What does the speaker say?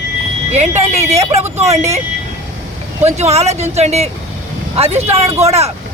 ఏంటండి ఇది? ఏ ప్రభుత్వం అండి? కొంచెం ఆలోచించండి. అధిష్టానాన్ని కూడా.